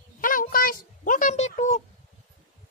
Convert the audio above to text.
Hello guys, welcome back to.